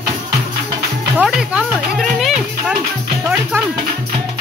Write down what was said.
थोड़ी कम, इतनी नहीं, कम, थोड़ी कम।